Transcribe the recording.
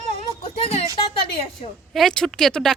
কোথায় গেলে? তাড়াতাড়ি আসো। এই ছুটকে তো।